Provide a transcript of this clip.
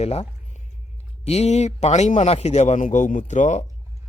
એ પાણીમાં નાખી દેવાનું ગૌમૂત્ર.